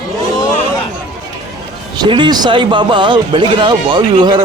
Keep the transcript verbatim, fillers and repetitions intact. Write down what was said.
ಶಿರಡಿ ಸಾಯಿಬಾಬಾ ಬೆಳಗಿನ ವಾಯುವಿಹಾರ.